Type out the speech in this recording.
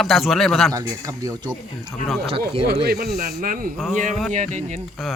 ตาสวนเลยประท่าน ตาเหลียกคำเดียวจบ เอาพี่น้องครับ ชัดเจนเลย มันนั่นนั่นมันเฮียมันเฮียใจเย็น เออ